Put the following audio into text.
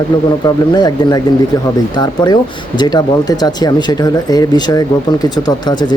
থাকলেও কোনো প্রবলেম নেই, একদিন না একদিন বিক্রি হবেই। তারপরেও যেটা বলতে চাচ্ছি আমি সেটা হলো এর বিষয়ে গোপন কিছু তথ্য আছে।